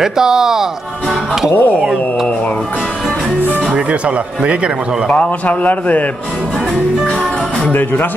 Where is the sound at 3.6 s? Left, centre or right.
Right.